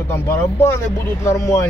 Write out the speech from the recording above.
Там барабаны будут нормальные.